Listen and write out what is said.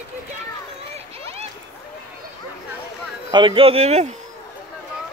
How'd it go, David?